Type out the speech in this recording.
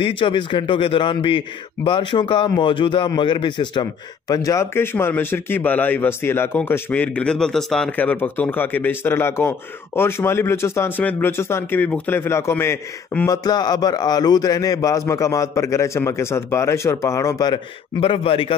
24 घंटों के दौरान भी बारिशों का मौजूदा मगरबी सिस्टम पंजाब के शुमाल मशरकी बालाई वस्ती इलाकों, कश्मीर, गिलगित बल्तिस्तान, खैबर पख्तूनख्वा के बेशतर इलाकों और शुमाली बलूचिस्तान समेत बलूचिस्तान के भी मुख्तलिफ इलाकों में मतला अबर आलूद रहने, बाज़ मकामात पर गरज चमक के साथ बारिश और पहाड़ों पर बर्फबारी का।